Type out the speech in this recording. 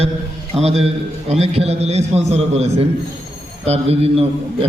আমাদের অনেক খেলাধুলা স্পন্সরও করেছেন, তার বিভিন্ন।